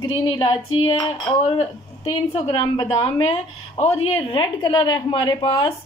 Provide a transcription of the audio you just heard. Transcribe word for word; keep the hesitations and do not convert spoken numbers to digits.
Green इलायची है और तीन सौ ग्राम बादाम है और ये रेड कलर है हमारे पास।